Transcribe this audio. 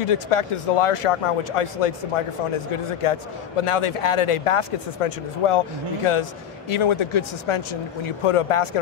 You'd expect is the Lyre Shockmount, which isolates the microphone as good as it gets, but now they've added a basket suspension as well, because even with a good suspension, when you put a basket